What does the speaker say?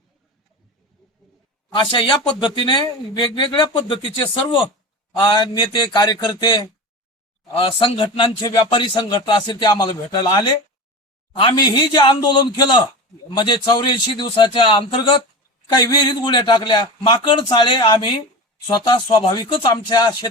अशा या पद्धतीने वेगवेगळ्या पद्धतीचे सर्व नेते, कार्यकर्ते, संघटनांचे, व्यापारी संघटना असेल, ते आम्हाला भेटायला आले. आम्ही ही जे आंदोलन केलं, म्हणजे 84 दिवसाच्या अंतर्गत काही विहिरीत गोळ्या टाकल्या, माकड चाळे आम्ही स्वतः स्वाभाविकच आमच्या.